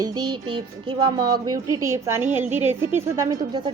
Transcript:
Healthy tips किंवा मग beauty tips आणि हेल्दी रेसिपीसुद्धा मी तुमच्यासाठी.